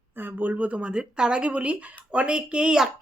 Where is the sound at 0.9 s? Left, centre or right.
Right.